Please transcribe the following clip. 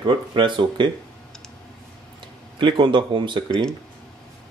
Network, press OK. Click on the home screen.